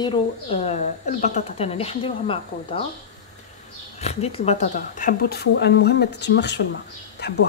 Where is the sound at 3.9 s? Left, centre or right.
Centre.